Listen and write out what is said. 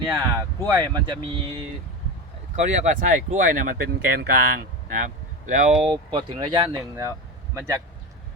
เนี่ยกล้วยมันจะมี เขาเรียกว่าไส้กล้วยเนี่ยมันเป็นแกนกลางนะครับ แล้วพอถึงระยะหนึ่งแล้วมันจะ